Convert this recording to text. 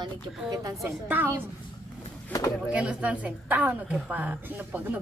Ni que por qué están sentados. ¿Por qué no están sentados? No que pa, no.